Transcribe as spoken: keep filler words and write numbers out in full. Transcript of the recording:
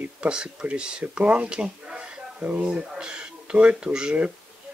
Посыпались планки, вот, то это уже.